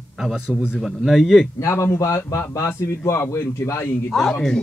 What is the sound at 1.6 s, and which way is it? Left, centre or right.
A man's voice, left.